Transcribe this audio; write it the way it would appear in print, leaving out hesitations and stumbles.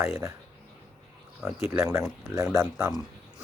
นะ ตอนจิตแรงดันต่ำ